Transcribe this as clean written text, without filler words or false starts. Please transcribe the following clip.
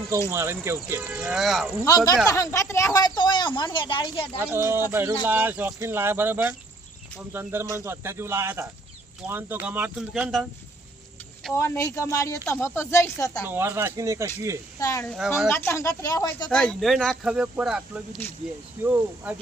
કહું મારે એમ કેવું કે. હા, હું હંગાત હંગાત રહ્યા હોય તો અમન હેડાડી હેડાડી. આ તો બૈરું લાયા, શોખીન લાયા, બરાબર. આમ ચંદરમાં તો અત્યાર જેવું લાયા હતા. ફોન તો ગમાડતું કેમ તાર? ઓ નહીં કમાડીએ તમે તો જઈશ હતા. વાર રાખીને કશું એ. તાણ હંગાત હંગાત રહ્યા હોય તો હા, એને ના ખબર પડે આટલો બધી ભેંસ્યો આ.